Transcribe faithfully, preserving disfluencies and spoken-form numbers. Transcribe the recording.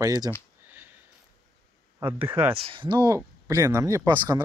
поедем отдыхать. Ну, блин, а мне Пасха нравится.